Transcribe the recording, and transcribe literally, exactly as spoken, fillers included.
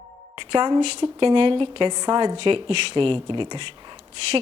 Tükenmişlik genellikle sadece işle ilgilidir. Kişi